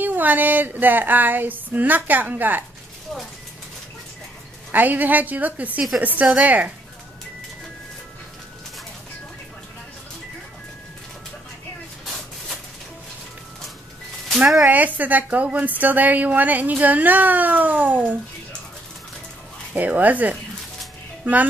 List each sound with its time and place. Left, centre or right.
0.0 s a sound: right
4.7 s speech: right
5.9 s a woman's voice: centre
6.4 s speech: right
14.7 s speech: right
19.7 s speech: right